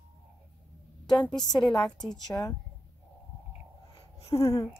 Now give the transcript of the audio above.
Don't be silly like teacher.